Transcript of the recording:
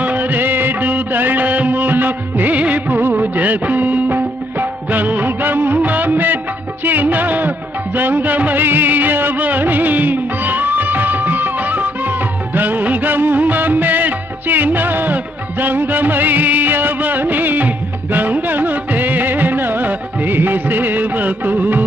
మారేడు దళములు నీ పూజకు, గంగమ్మ మెచ్చిన జంగమయ్యవని, గంగమ్మ మెచ్చిన జంగమయ్యవని, గంగను తేనా నీ సేవకు.